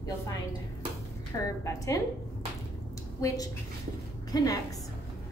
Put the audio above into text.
You'll find her button, which connects.